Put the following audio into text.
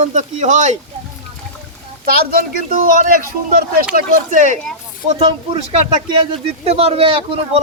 তো কি হয়, চারজন কিন্তু অনেক সুন্দর চেষ্টা করছে। প্রথম পুরস্কারটা কে যে জিততে পারবে এখনো।